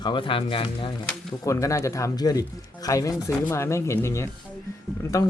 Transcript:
เขาก็ทำกันนะทุกคนก็น่าจะทำเชื่อดิ ใครแม่งซื้อมาแม่งเห็นอย่างเงี้ย มันต้อง